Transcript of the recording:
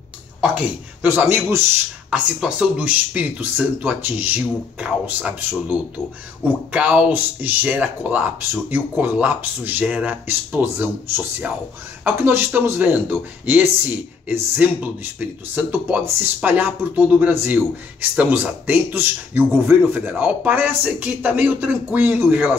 Ok, meus amigos, a situação do Espírito Santo atingiu o caos absoluto. O caos gera colapso e o colapso gera explosão social. É o que nós estamos vendo. E esse exemplo do Espírito Santo pode se espalhar por todo o Brasil. Estamos atentos e o governo federal parece que está meio tranquilo em relação